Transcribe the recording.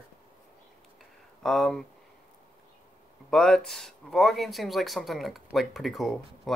But vlogging seems like something like pretty cool.